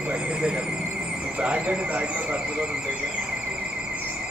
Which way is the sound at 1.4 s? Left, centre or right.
Right.